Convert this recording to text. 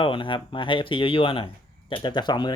นะครับ มาให้ FC ยั่วๆหน่อยจับสองมือ